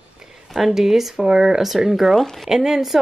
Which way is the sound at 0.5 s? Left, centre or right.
Centre.